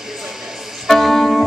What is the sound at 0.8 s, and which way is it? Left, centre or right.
Music, centre.